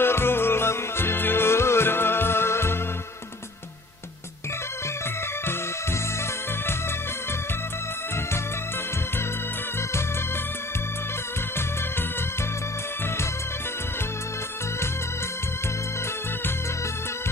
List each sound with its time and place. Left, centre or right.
0.0 s music: left